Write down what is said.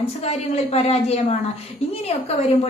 കാര്യങ്ങളിൽ പരാജയമാണ്. ഇങ്ങനെയൊക്കെ വരുമ്പോൾ.